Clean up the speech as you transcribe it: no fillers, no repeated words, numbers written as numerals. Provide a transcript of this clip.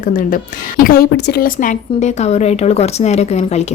ഈ കൈ പിടിച്ചിട്ടുള്ള സ്നാക്കിന്റെ കവറുമായിട്ട് അവൾ കുറച്ച് നേരമൊക്കെ ഇങ്ങനെ കളിക്കും.